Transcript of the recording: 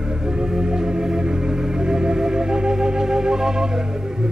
(no speech)